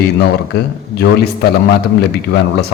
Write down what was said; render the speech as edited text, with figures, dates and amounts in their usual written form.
ചെയ്യുന്നവർക്ക് ജോലി സ്ഥലം മാറ്റം ലഭിക്കുവാനുള്ള.